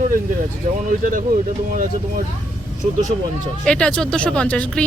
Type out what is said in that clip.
রেঞ্জের আছে, যেমন ওইটা দেখো, ওইটা তোমার আছে তোমার 1450। এটা 1450 গ্রিন।